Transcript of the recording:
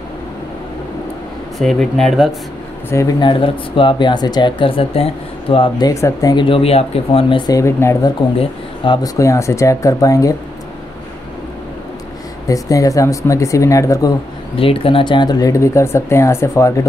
Save it networks, save it networks को आप यहाँ से चेक कर सकते हैं। तो आप देख सकते हैं कि जो भी आपके फ़ोन में save it network होंगे आप उसको यहाँ से चेक कर पाएंगे। देखते हैं जैसे हम इसमें किसी भी नेटवर्क को डिलीट करना चाहें तो डिलीट भी कर सकते हैं। यहाँ से फॉरगेट।